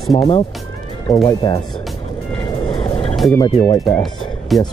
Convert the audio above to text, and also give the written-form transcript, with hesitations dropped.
Smallmouth or white bass? I think it might be a white bass. Yes,